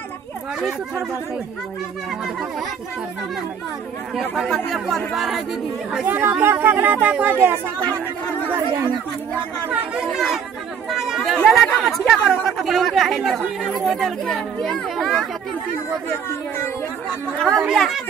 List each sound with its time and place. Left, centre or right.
4.5 s speech: centre
6.0 s speech: right
9.7 s speech: centre
16.1 s speech: left
17.4 s speech: centre